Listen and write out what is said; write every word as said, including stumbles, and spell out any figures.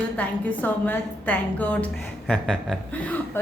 Thank you so much. Thank God.